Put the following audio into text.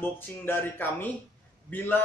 Unboxing dari kami. Bila